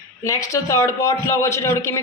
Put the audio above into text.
Next third పార్ట్లో వచ్చేటప్పటికి.